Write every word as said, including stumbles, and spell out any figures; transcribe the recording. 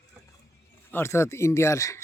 অর্থাৎ ইন্ডিয়ার।